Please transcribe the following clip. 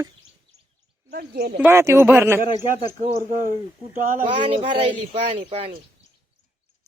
बघ गेलं. बघा ती उभारणं. करा की आता कवर कुठं आला? पाणी भरायली, पाणी पाणी.